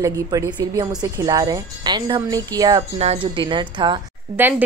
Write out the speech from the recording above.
लगी पड़ी है, फिर भी हम उसे खिला रहे हैं। एंड हमने किया अपना जो डिनर था। Then.